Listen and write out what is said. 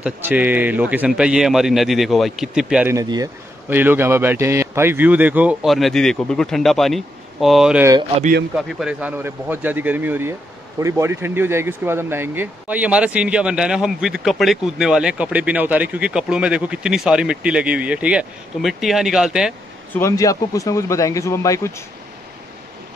अच्छे लोकेशन पे। ये हमारी नदी देखो भाई, कितनी प्यारी नदी है। और ये लोग यहाँ पर बैठे हैं भाई, व्यू देखो और नदी देखो, बिल्कुल ठंडा पानी। और अभी हम काफ़ी परेशान हो रहे हैं, बहुत ज़्यादा गर्मी हो रही है, थोड़ी बॉडी ठंडी हो जाएगी उसके बाद हम नहाएंगे। भाई हमारा सीन क्या बन रहा है ना, हम विद कपड़े कूदने वाले हैं, कपड़े बिना उतारे, क्योंकि कपड़ों में देखो कितनी सारी मिट्टी लगी हुई है, ठीक है। तो मिट्टी यहाँ निकालते हैं। शुभम जी आपको कुछ ना कुछ बताएंगे। शुभम भाई कुछ?